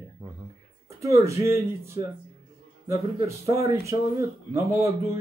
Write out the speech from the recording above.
Кто женится, например, старый человек на молодую.